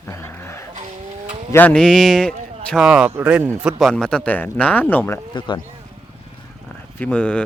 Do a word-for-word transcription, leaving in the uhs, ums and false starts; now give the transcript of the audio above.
อ่า ย่านนี้ชอบเล่นฟุตบอลมาตั้งแต่น้านมแล้วทุกคน อ่าฝีมือ